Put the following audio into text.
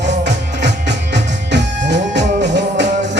Home હવન.